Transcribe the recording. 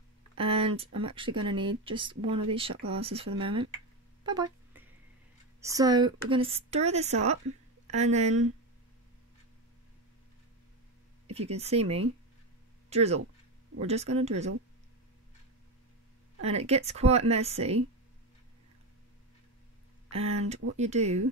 And I'm actually going to need just one of these shot glasses for the moment. Bye-bye. So we're going to stir this up, and then, if you can see me, drizzle. We're just going to drizzle. And it gets quite messy. And what you do